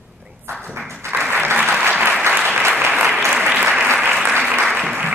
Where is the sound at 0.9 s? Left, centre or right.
Right.